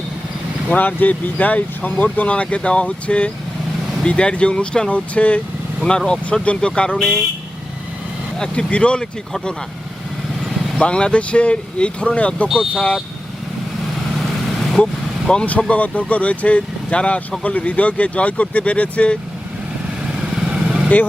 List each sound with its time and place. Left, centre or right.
0.7 s speech: left
6.4 s speech: centre
8.4 s speech: centre
10.8 s speech: centre
15.3 s speech: centre
20.5 s vehicle: centre